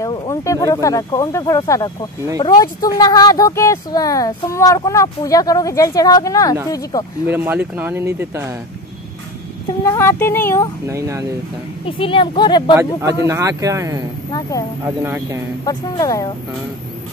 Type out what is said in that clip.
उन पे भरोसा रखो, उन पे भरोसा रखो। रोज तुम नहा धो के सोमवार को ना पूजा करोगे, जल चढ़ाओगे ना शिव जी को। मेरा मालिक नहाने नहीं देता है। तुम नहाते नहीं हो? नहीं नहाने देता, इसीलिए हमको आज नहा के आए हैं। नहा के आए हो? आज नहा के आए हैं। परफ्यूम लगाए हो? हाँ।